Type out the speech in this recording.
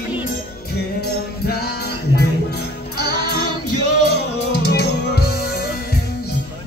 Can't I wait? I'm yours.